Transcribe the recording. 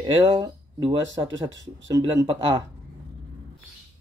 L21194A.